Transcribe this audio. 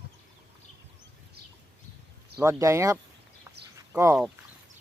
หลอดใหญ่นะครับ ก็